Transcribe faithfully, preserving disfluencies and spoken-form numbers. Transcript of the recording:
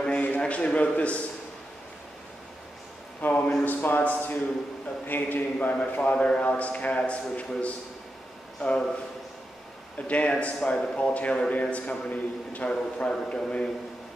I actually wrote this poem in response to a painting by my father, Alex Katz, which was of a dance by the Paul Taylor Dance Company entitled Private Domain.